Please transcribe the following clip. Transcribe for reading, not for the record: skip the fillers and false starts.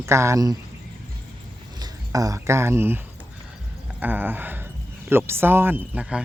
การ หลบซ่อนนะคะ